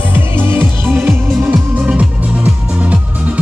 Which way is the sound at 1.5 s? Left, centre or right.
Right.